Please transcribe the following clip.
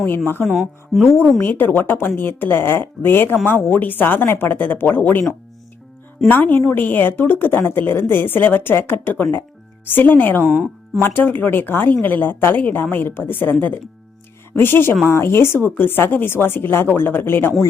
என் மகனும் 100 மீட்டர் ஓட்டப்பந்தயத்துல வேகமா ஓடி சாதனை படைத்ததை போல ஓடினோம். நான் என்னுடைய துடுக்குத்தனத்திலிருந்து சிலவற்றை கற்றுக்கொண்டேன். சில நேரம் மற்றவர்களுடைய காரியங்களில தலையிடாம இருப்பது சிறந்தது. விசேஷமா இயேசுவுக்குள் சக விசுவாசிகளாக உள்ளவர்களிடம்.